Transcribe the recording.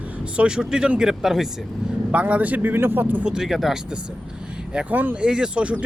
66 জন গ্রেপ্তার হয়েছে, বাংলাদেশের বিভিন্ন পত্রপত্রিকাতে আসতেছে। এখন এই যে 66।